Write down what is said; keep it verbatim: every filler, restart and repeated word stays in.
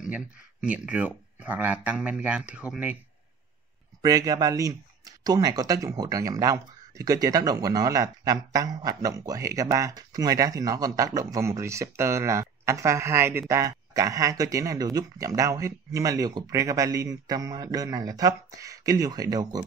Nhân nghiện rượu hoặc là tăng men gan thì không nên. Pregabalin, thuốc này có tác dụng hỗ trợ giảm đau. Thì cơ chế tác động của nó là làm tăng hoạt động của hệ GABA. Ngoài ra thì nó còn tác động vào một receptor là alpha hai delta. Cả hai cơ chế này đều giúp giảm đau hết, nhưng mà liều của pregabalin trong đơn này là thấp. Cái liều khởi đầu của.